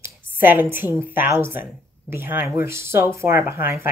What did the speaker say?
17,000 behind. We're so far behind.